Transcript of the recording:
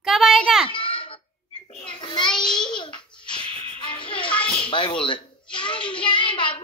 कब आएगा? नहीं। बाय बोल दे।